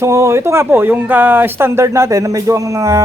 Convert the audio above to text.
So ito nga po, yung standard natin na medyo ang